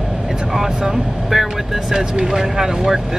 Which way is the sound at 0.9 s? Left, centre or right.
Centre.